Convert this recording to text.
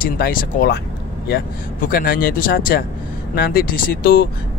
Cintai sekolah ya. Bukan hanya itu saja. Nanti di situ.